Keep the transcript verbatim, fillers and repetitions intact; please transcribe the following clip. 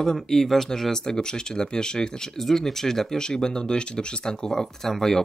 I ważne, że z tego przejścia dla pieszych, znaczy z różnych przejść dla pieszych będą dojścia do przystanków tramwajowych.